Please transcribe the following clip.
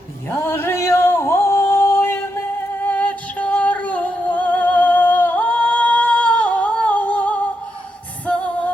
Я ж його й не чарувала.